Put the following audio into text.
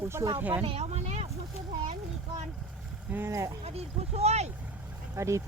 ผู้ช่วยแผน แล้วมาแล้วผู้ช่วยแผนนี่ก่อน นี่แหละ อดีตผู้ช่วย อดีต